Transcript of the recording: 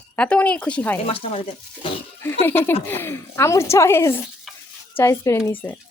তাতে উনি খুশি হয়। এই মাছটা মারি দে। আম্মুর চয়েস চয়েস করে নিছে।